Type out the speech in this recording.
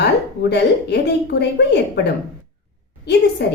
உடல் எடை குறைவு ஏற்படும். இது சரி.